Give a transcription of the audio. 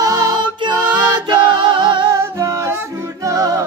Que haya.